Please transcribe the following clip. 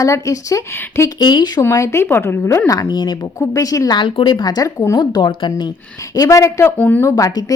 Colour এসছে, ঠিক এই সময়তেই পটলগুলো নামিয়ে নেব। খুব বেশি লাল করে ভাজার কোনো দরকার নেই। এবার একটা অন্য বাটিতে।